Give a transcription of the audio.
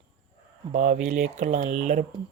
ഭാവിയിലേക്കുള്ള നല്ലൊരു.